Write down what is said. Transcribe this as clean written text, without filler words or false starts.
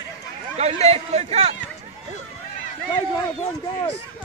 Go left, Luca. Go, Jonathan, go.